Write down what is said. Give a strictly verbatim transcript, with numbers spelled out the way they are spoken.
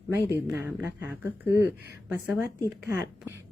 ไม่ดื่มน้ำนะคะ ก็คือปัสสาวะติดขัด